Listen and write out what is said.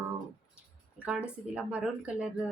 ಕಾಣಿಸ್ತಿದ್ದಿಲ್ಲ, maroon colour.